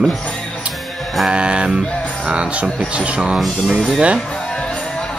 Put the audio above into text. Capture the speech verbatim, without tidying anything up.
Um, and some pictures from the movie there.